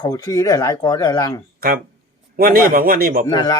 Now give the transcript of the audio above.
เข้า 4 ได้หลายกอได้ล่าง ครับ งวดนี้บ่ งวดนี้บ่ปู่ นั่นละ